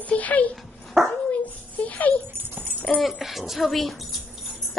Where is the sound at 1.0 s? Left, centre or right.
Centre.